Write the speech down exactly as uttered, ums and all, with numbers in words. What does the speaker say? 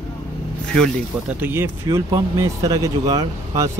Fuel leak होता है। तो ये फ्यूल पंप में इस तरह के जुगाड़ खास।